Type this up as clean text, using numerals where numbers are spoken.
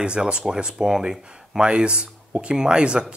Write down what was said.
Elas correspondem, mas o que mais aqui